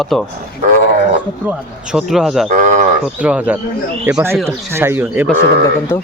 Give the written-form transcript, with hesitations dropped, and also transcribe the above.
কত? 17,000। 17,000। এ পাশেরটা সাইও, এ পাশেরটা দেখেন তো।